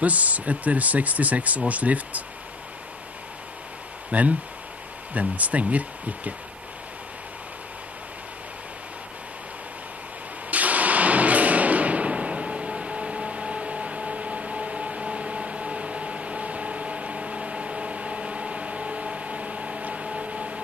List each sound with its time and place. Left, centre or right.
0.0 s speech: right
4.1 s speech: right
10.5 s a sound: right